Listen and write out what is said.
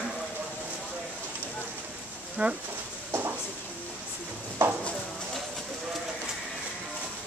Huh?